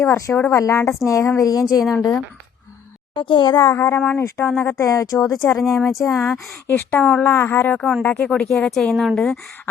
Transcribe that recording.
വർഷയോട് വല്ലാണ്ട് സ്നേഹം വരികയും ചെയ്യുന്നുണ്ട്. ഏത് ആഹാരമാണ് ഇഷ്ടമെന്നൊക്കെ ചോദിച്ചറിഞ്ഞേമച്ച് ആ ഇഷ്ടമുള്ള ആഹാരമൊക്കെ ഉണ്ടാക്കി കൊടുക്കുകയൊക്കെ ചെയ്യുന്നുണ്ട്.